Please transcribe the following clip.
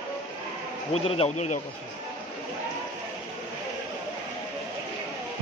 उधर जाओ, उधर जाओ.